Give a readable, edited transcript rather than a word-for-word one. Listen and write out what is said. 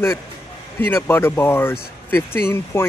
Peanut butter bars, 15.